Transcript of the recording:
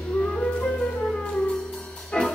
(no speech)